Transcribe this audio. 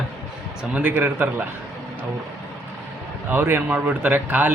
ಸಂಬಂಧಿಕರು ಇರ್ತಾರಲ್ಲ, ಅವ್ರು ಏನು ಮಾಡಿಬಿಡ್ತಾರೆ, ಕಾಲು.